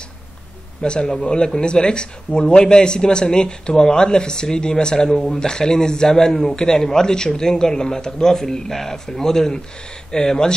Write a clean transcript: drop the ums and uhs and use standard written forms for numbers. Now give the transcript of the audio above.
مثلا لو بقول لك بالنسبة ل x وال y بقى يا سيدي مثلا إيه، تبقى معادلة في 3D مثلا ومدخلين الزمن وكده. يعني معادلة شرودنجر لما هتاخدوها في ال modern، معادلة.